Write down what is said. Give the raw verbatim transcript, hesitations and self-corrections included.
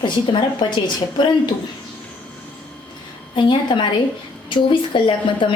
પછી તમારા પચે છે. પરંતુ અહીંયા તમારે ચોવીસ કલાકમાં તમે.